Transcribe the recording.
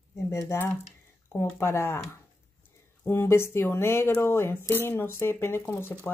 En verdad, como para un vestido negro, en fin, no sé, depende cómo se pueda.